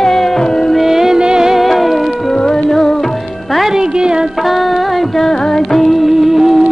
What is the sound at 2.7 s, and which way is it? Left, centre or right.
Music, centre.